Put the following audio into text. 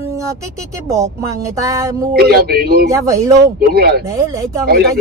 cái bột mà người ta mua cái gia vị luôn. Gia vị luôn. Đúng rồi. Để cho người ta.